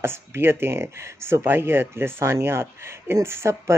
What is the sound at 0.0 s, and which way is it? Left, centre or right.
Speech, right.